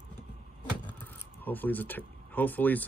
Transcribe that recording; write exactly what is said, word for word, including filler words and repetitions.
Hopefully it's a hopefully it's